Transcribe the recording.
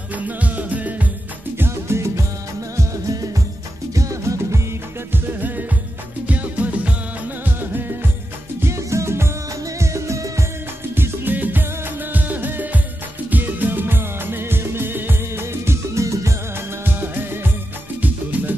अपना है क्या बेगाना है, क्या हकीकत है क्या फसाना है, ये जमाने में किसने जाना है, ये जमाने में किसने जाना है।